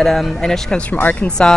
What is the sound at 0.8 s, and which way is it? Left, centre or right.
Speech, left.